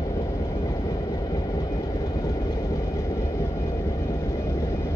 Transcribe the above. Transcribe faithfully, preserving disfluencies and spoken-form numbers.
(no speech)